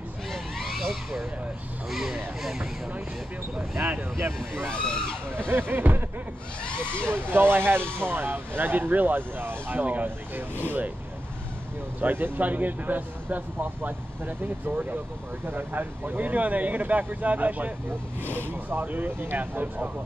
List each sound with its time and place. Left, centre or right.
0.3 s a sound: centre
1.9 s speech: centre
3.5 s speech: right
4.2 s speech: right
4.7 s speech: centre
5.5 s speech: right
6.6 s speech: left
7.0 s speech: right
12.0 s speech: right
18.2 s speech: left
18.5 s speech: right